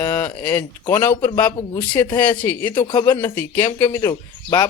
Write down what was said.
કોના ઉપર બાપુ ગુસ્સે થયા છે એ તો ખબર નથી, કેમ કે મિત્રો બાપુ.